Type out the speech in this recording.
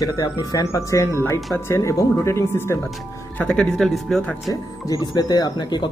যেটাতে আপনি ফ্যান পাচ্ছেন, লাইট পাচ্ছেন এবং রোটেটিং সিস্টেম পাচ্ছেন। সাথে একটা ডিজিটাল ডিসপ্লেও থাকছে, যে ডিসপ্লেতে আপনাকে কত